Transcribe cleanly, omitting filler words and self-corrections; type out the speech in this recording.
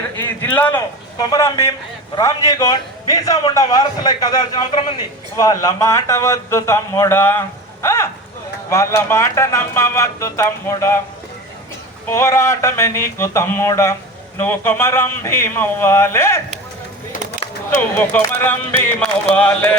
ఈ జిల్లాలో కొమరం భీం, రామ్జీ గోండ్, బిర్సా ముండా వారసులై కదాల్సిన అవసరం ఉంది. వాళ్ళ మాట వద్దు తమ్ముడా, వాళ్ళ మాట నమ్మవద్దు తమ్ముడా, పోరాటమే నీకు తమ్ముడా, నువ్వు కొమరం భీమవ్వాలే, నువ్వు కొమరం భీమవ్వాలే.